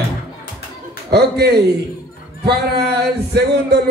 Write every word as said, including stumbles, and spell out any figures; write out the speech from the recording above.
Ok, para el segundo lugar.